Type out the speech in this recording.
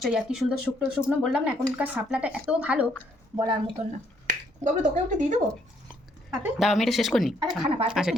আর কি সুন্দর শুকনো শুকনো, বললাম না এখনকার শাপলাটা এত ভালো বলার মতন না। বাবু তোকে ওটা দিয়ে দেবো পাতে? দাও, আমি এটা শেষ করিনি। আরে খানা পাতে। আচ্ছা।